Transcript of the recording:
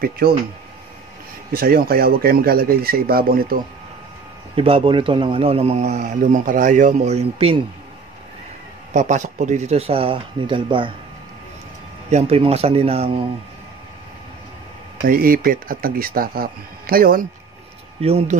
Yun. Isa yun, kaya huwag kayo maglalagay sa ibabaw nito. Ibabaw nito ng mga lumang karayom or yung pin. Papasok po dito sa needle bar. Yan po yung mga sandi ng naiipit at nag-stack up. Ngayon, yung dun